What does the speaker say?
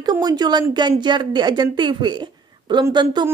Kemunculan Ganjar di ajang TV belum tentu.